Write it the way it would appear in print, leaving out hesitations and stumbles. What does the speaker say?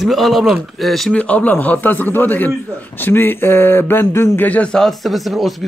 Şimdi al ablam, şimdi ablam hatta sıkıntı var ki. Şimdi ben dün gece saat 00.31.